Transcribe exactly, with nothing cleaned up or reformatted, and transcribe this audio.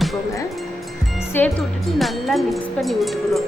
சேர்த்து விட்டுட்டு நல்லா மிக்ஸ் பண்ணி விட்டுக்கணும்.